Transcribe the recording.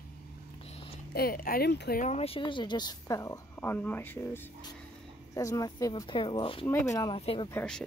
I didn't put it on my shoes, it just fell on my shoes. That's my favorite pair. Well, maybe not my favorite pair of shoes.